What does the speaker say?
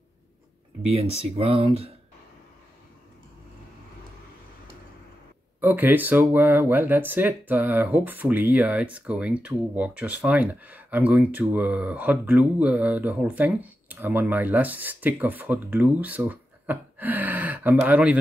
BNC ground. Okay, so well, that's it. Hopefully it's going to work just fine. I'm going to hot glue the whole thing. I'm on my last stick of hot glue, so I don't even